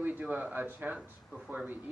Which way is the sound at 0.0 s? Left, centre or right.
Right.